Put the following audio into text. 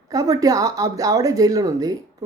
కాబట్టి ఆవిడే జైల్లో ఉంది.